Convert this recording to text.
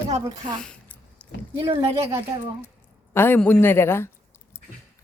가볼까? 일로 내려가자고. 아이, 못 내려가.